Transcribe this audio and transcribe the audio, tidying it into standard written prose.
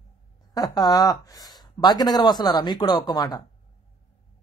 భాగ్యనగర వాసులారా, మీకు కూడా ఒక్క మాట.